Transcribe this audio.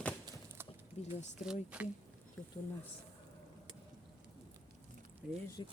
Біля стройки. Тут у нас рижик.